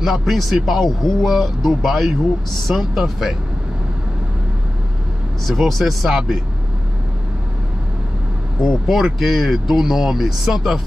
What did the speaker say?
Na principal rua do bairro Santa Fé. Se você sabe o porquê do nome Santa